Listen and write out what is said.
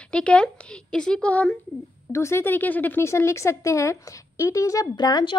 ठीक है, इसी को हम दूसरे तरीके से डिफिनीशन लिख सकते हैं। It is a branch।